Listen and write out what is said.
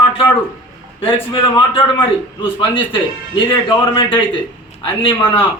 మాట్లాడు, పెర్క్స్ మీద మాట్లాడు. మరి నువ్వు స్పందిస్తే నీదే గవర్నమెంట్ అయితే అన్నీ మన.